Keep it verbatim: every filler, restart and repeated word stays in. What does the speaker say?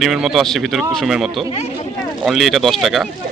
ডিমের মতো আসছে, ভিতরে কুসুমের মতো। অনলি এটা দশ টাকা।